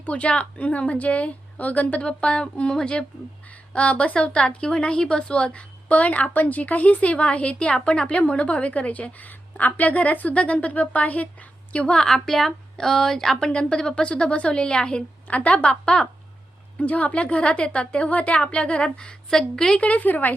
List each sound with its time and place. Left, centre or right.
0.0 s a woman's voice: left
11.7 s a woman's voice: centre
13.5 s a woman's voice: centre
19.8 s speech: left